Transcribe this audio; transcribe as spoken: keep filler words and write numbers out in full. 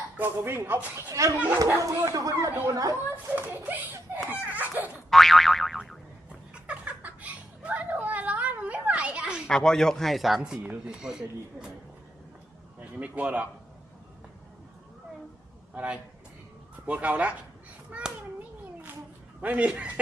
ก็ก็วิ่งเอาแล้วดูดูดูดูดูนะ ว่าหัวร้อนหนูไม่ไหวอ่ะ อ่ะพ่อยกให้สามสี่ดูสิพ่อใจดีแค่ไหนแต่ยังไม่กลัวหรอก อะไรปวดเข่าแล้ว ไม่ มันไม่มีแรง ไม่มี